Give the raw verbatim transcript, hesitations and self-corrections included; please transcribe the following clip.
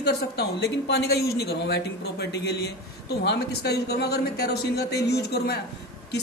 कर सकता हूँ, लेकिन पानी का यूज नहीं करूँगा वेटिंग प्रॉपर्टी के लिए। तो वहाँ मैं किसका यूज करूँगा? अगर मैं केरोसिन का तेल यूज करूँ, मैं।